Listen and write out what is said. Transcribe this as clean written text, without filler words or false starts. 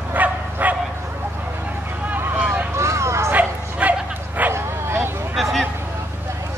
Op, det er fint.